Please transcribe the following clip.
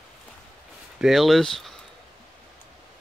Balers.